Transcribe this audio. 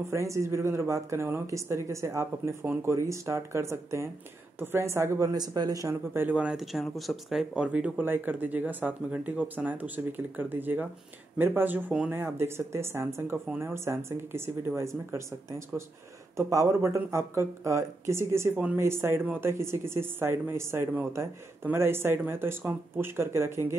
Friends, इस video के अंदर बात करने वाला हूँ किस तरीके से आप अपने फ़ोन को रीस्टार्ट कर सकते हैं। तो फ्रेंड्स, आगे बढ़ने से पहले चैनल पर पहली बार आए तो चैनल को सब्सक्राइब और वीडियो को लाइक कर दीजिएगा, साथ में घंटी का ऑप्शन आए तो उसे भी क्लिक कर दीजिएगा। मेरे पास जो फ़ोन है आप देख सकते हैं सैमसंग का फ़ोन है और सैमसंग के किसी भी डिवाइस में कर सकते हैं इसको। तो पावर बटन आपका किसी किसी फ़ोन में इस साइड में होता है, किसी किसी साइड में इस साइड में होता है। तो मेरा इस साइड में है, तो इसको हम पुश करके रखेंगे।